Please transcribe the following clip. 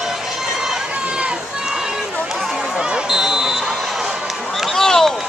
Oh!